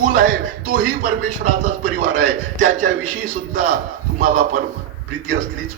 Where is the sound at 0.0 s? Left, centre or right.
Right.